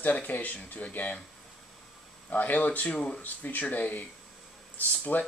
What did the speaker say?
Dedication to a game. Halo 2 featured a split.